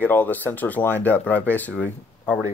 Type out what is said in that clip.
Get all the sensors lined up, but I basically already